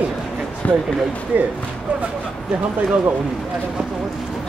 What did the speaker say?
近い人がいて、で反対側が鬼。